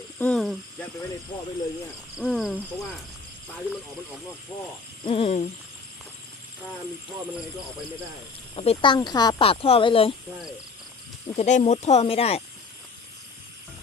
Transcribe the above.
อืม ยัดไปไว้ในท่อไว้เลยเนี่ย อืม เพราะว่าปลาที่มันออกมันออกนอกท่อ อืม ถ้ามีท่อมันไงก็ออกไปไม่ได้ เอาไปตั้งคาปากท่อไว้เลย ใช่ มันจะได้มุดท่อไม่ได้